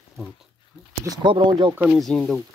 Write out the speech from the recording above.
Pronto. Descobre onde é o caminhozinho do.